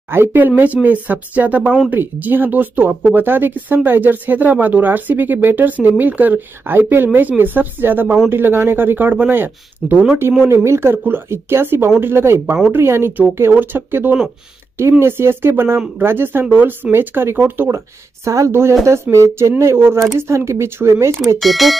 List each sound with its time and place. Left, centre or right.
0.1 s speech: right
10.4 s speech: right
17.7 s speech: right
21.4 s speech: centre